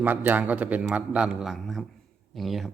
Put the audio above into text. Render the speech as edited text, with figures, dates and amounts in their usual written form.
มัดยางก็จะเป็นมัดด้านหลังนะครับ อย่างนี้ครับ